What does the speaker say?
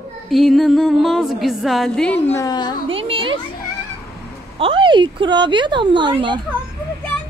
İnanılmaz güzel değil mi? Demir. Ay, kurabiye adamlar mı? Hamburger.